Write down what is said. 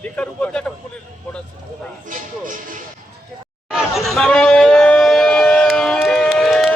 লেখার উপর দিয়ে একটা ফুলের বর্ডার ছিল।